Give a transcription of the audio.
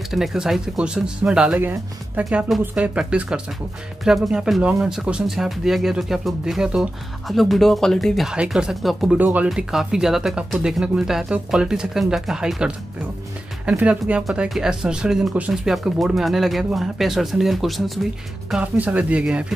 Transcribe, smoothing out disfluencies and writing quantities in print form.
And exercise के question इसमें डाले गए हैं ताकि आप लोग उसका प्रैक्टिस कर सको। फिर आप लोग यहाँ पे long answer question यहाँ पे दिया गया जो कि आप लोग देखें तो आप लोग वीडियो का क्वालिटी भी हाई कर सकते हो। आपको वीडियो क्वालिटी काफ़ी ज़्यादा तक आपको देखने को मिलता है, तो क्वालिटी सेक्शन में जाकर हाई कर सकते हो। एंड फिर आप लोग यहाँ पता है कि assertion reason questions भी आपके बोर्ड में आने लगे हैं, तो वहाँ पे assertion reason questions भी काफ़ी सारे दिए गए हैं। फिर।